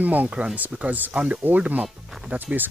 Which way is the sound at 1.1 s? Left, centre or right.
Centre.